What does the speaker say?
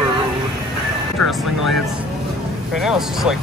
Interestingly, it's right now it's just like